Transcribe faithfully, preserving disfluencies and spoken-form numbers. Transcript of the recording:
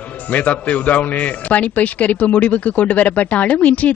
මේ තත්ත්වය උදා වුණේ. பணி பகிஷ்கரிப்பு முடிவுக்கு கொண்டுவரப்பட்டாலும் இன்றைய